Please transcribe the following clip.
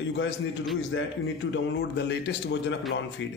You guys need to do is that you need to download the latest version of Launfeed.